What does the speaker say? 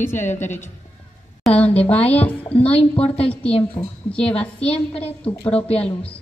Del derecho. A donde vayas, no importa el tiempo, lleva siempre tu propia luz.